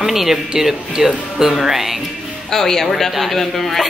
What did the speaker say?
I'm going to need to do a boomerang. Oh yeah, we're definitely doing boomerang.